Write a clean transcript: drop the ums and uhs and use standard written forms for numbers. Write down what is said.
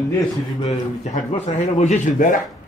الناس اللي من الاتحاد المسرحي ما جاش البارح.